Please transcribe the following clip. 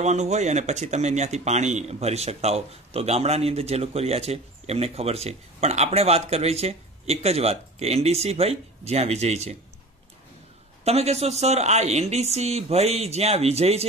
કરવાનું હોય અને પછી તમે ત્યાંથી પાણી ભરી શકતા હો. તો ગામડાની અંદર જે લોકો રહ્યા છે એમને ખબર છે. પણ આપણે વાત કરવી છે એક જ વાત કે એનડીસી ભાઈ જ્યાં વિજય છે. તમે કહેશો, સર, આ એનડીસી ભાઈ જ્યાં વિજય છે.